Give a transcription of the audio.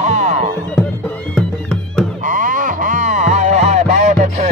हाँ, बहुत अच्छे।